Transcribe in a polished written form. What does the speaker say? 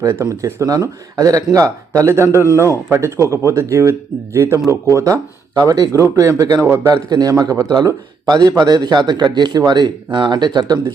ప్రయత్నం చేస్తున్నాను. అదే రకంగా తల్లిదండ్రులను పట్టించుకోకపోతే జీవితంలో కోత. కాబట్టి గ్రూప్ 2 ఎంపికైన అభ్యర్థికి నియామక పత్రాలు 10-15% కట్ చేసి వారి అంటే చట్టం.